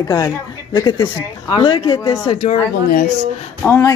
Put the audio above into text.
God, look at this. Look at this adorableness. Oh my.